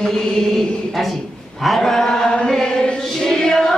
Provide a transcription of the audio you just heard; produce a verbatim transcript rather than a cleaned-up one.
다시 바람에 실려.